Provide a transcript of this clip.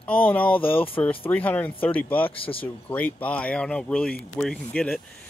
All in all, though, for 330 bucks, it's a great buy. I don't know really where you can get it.